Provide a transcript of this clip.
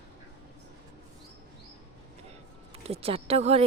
তো 4টা ঘরে।